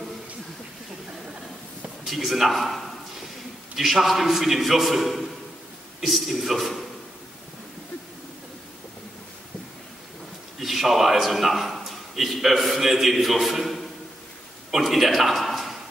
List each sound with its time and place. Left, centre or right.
2.0 s a man's voice: centre
10.6 s a man's voice: centre
14.7 s a sound: centre